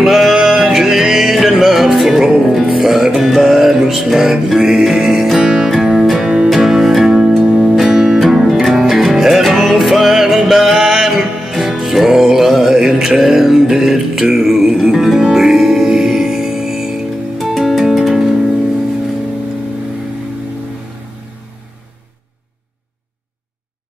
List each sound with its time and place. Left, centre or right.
0.0 s music: centre
6.1 s music: right
6.5 s music: centre